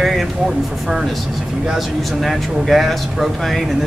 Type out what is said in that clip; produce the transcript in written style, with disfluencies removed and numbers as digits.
Very important for furnaces. If you guys are using natural gas, propane, and